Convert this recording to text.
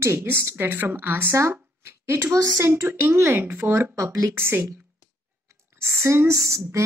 Taste that from Assam it was sent to England for public sale. Since